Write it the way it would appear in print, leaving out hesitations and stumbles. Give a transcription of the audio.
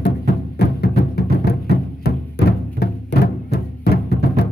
(no speech)